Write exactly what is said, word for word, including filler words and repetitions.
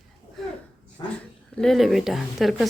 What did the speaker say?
ले ले बेटा. तर कसं.